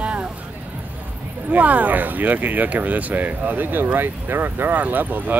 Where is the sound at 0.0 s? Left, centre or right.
Right.